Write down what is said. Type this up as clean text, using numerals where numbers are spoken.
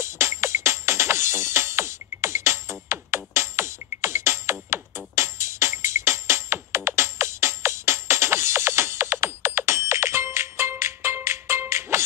(no speech)